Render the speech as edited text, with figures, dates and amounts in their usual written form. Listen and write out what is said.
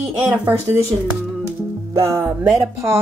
And a first edition Metapod.